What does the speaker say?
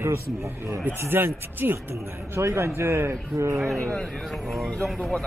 그렇습니다. 예. 디자인 특징이 어떤가요? 저희가 이제